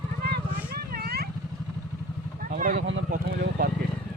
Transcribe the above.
আমরা যখন প্রথমে যাবো পার্কে।